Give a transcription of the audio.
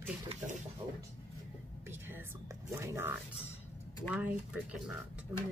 Printed those out because why not? Why freaking not? I'm gonna